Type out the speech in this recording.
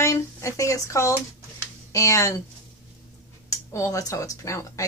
I think it's called, and well, that's how it's pronounced.